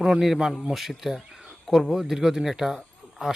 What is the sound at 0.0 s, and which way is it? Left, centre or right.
A man's voice, centre.